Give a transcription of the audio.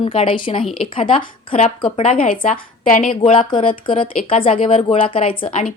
काढायची नाही. एखादा खराब कपडा घ्यायचा, त्याने गोळा करत करत एका जागेवर गोळा करायचं आणि.